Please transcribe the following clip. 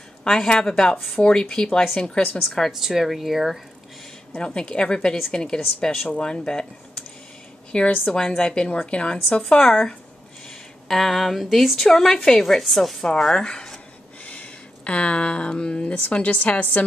I have about 40 people I send Christmas cards to every year. I don't think everybody's going to get a special one, but here's the ones I've been working on so far. These two are my favorites so far. This one just has some